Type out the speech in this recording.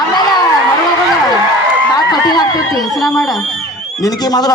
ಆಮೇಲೆ ಹೊರಗೋಗೋದು ಭಾಳ ಕಠಿಣ ಆಗ್ತೈತಿ, ಯೋಚನೆ ಮಾಡ. ನಿನಗೆ ಮೊದಲು.